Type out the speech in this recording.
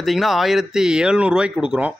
பார்த்தீங்கன்னா 1700 ரூவாய்க்கு கொடுக்குறோம்.